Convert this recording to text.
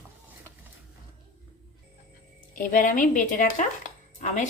এবার আমি বেটে রাখা আমের